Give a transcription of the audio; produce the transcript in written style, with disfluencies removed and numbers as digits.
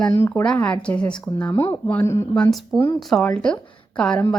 కూడా యాడ్ చేసేసుకుందాము. 1 spoon salt, కారం.